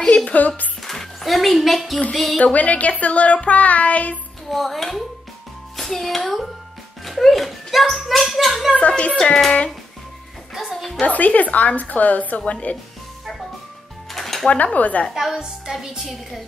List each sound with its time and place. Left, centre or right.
0.0 s speech: left
0.8 s a child's voice: centre
2.4 s speech: left
4.5 s a child's voice: centre
8.7 s speech: left
10.5 s music: centre
11.0 s speech: left
12.4 s speech: left
14.1 s music: centre
14.5 s speech: left
15.3 s a woman's voice: centre